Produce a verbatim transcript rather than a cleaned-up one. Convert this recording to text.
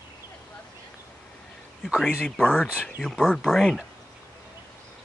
You crazy birds, you bird brain.